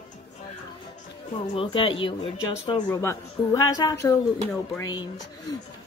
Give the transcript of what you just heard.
Well, look at you. You're just a robot who has absolutely no brains.